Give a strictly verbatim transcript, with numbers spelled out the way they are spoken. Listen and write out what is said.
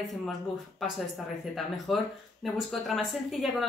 Decimos, buf, paso de esta receta, mejor me busco otra más sencilla con